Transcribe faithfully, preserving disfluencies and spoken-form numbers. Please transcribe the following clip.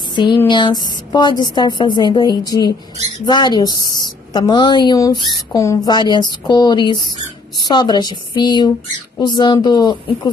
Bolsinhas, pode estar fazendo aí de vários tamanhos, com várias cores, sobras de fio, usando inclusive.